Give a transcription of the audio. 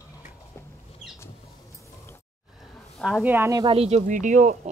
आगे आने वाली जो वीडियो।